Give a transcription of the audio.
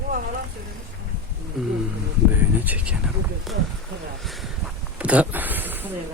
Böyle çekelim. Bu da.